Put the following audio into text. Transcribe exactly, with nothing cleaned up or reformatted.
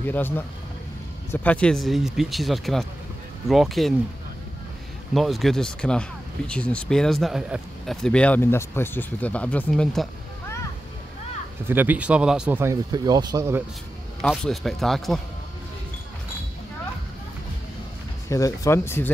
Here, isn't it? It's a pity as these beaches are kind of rocky and not as good as kind of beaches in Spain, isn't it? If, if they were, I mean, this place just would have everything, wouldn't it? So if you're a beach lover, that's the only thing that would put you off slightly, but it's absolutely spectacular. Head out the front, see if there's